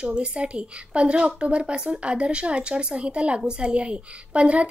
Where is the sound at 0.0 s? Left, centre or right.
Centre.